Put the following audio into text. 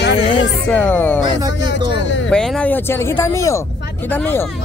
Eso. Buena, Kiko. Buena, viejo Chele. Quita el mío. Quita el mío.